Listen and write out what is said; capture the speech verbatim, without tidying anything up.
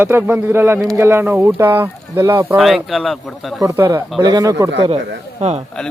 ಹತ್ರಕ್ಕೆ ಬಂದಿದ್ರಲ್ಲ, ನಿಮ್ಗೆಲ್ಲ ನಾವು ಊಟ ಇದೆಲ್ಲ ಪ್ರ- ಸಾಯಂಕಾಲ ಕೊಡ್ತಾರೆ. ಕೊಡ್ತಾರೆ, ಬೆಳಿಗ್ಗೆನೂ ಕೊಡ್ತಾರೆ. ಹಾ. ಅಲ್ಲಿ.